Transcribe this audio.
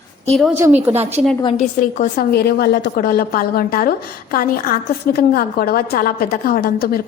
ఈరోజు మీకు నచ్చినటువంటి స్త్రీ కోసం వేరే వాళ్ళతో గొడవలో పాల్గొంటారు. కానీ ఆకస్మికంగా గొడవ చాలా పెద్ద కావడంతో మీరు